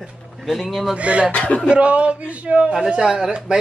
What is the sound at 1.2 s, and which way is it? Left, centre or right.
Speech, left.